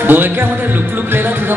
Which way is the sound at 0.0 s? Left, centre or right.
Right.